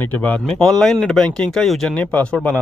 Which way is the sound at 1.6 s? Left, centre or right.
Centre.